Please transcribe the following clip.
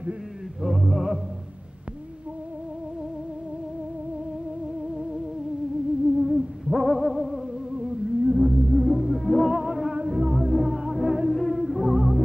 Non.